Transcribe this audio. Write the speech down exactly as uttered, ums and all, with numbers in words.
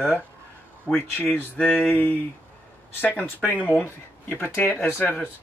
Which is the second spring month, your potatoes are